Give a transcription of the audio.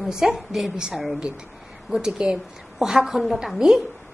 হৈছে দেহ বিচাৰৰ গীত। গতিকে অহা খণ্ডত আমি।